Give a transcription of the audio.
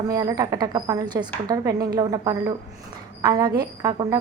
సమయాల్లో టకటక పనులు చేసుకుంటారు. పెండింగ్లో ఉన్న పనులు అలాగే కాకుండా.